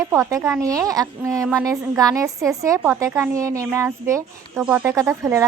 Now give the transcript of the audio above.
পতাকা নিয়ে মানে গানের শেষে পতাকা নিয়ে নেমে আসবে। তো পতাকাটা ফেলে।